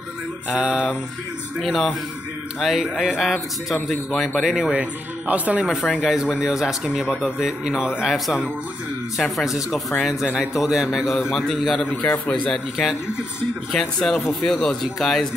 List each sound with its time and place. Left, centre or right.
0.5 s speech: centre
1.6 s a man's voice: centre
4.1 s a man's voice: centre
4.5 s speech: centre
5.3 s speech: right
5.9 s speech: centre
9.2 s a man's voice: centre